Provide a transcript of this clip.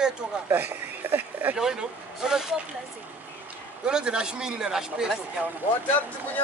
Ka. Unonzi Rashmini naRashpeto.